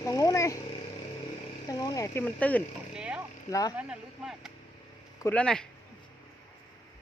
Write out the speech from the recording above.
ตรงนู้นไง ตรงนู้นไงที่มันตื้น แล้ว เหรอ นั่นน่ะลึกมาก ขุดแล้วนะ